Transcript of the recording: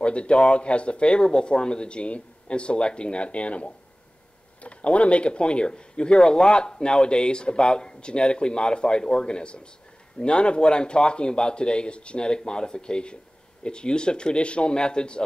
Or the dog has the favorable form of the gene, and selecting that animal. I want to make a point here. You hear a lot nowadays about genetically modified organisms. None of what I'm talking about today is genetic modification. It's use of traditional methods.